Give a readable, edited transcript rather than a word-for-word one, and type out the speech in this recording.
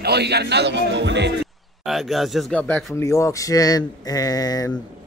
Oh, you got another one going in. All right, guys, just got back from the auction and